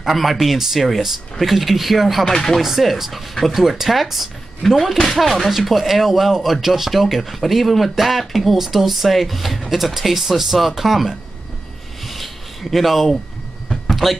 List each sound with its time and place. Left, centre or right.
0.0 s speech: centre
2.2 s speech: centre
2.6 s speech: centre
12.0 s a sound: centre
12.7 s speech: centre
13.7 s a sound: centre